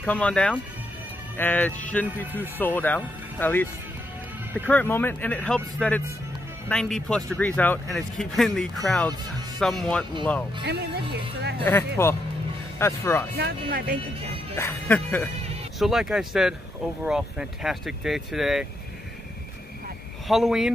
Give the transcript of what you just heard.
Come on down. It shouldn't be too sold out, at least the current moment, and it helps that it's 90 plus degrees out and it's keeping the crowds somewhat low. And we live here, so that helps too. Well, that's for us. Not for my bank account. But. So like I said, overall fantastic day today. Halloween.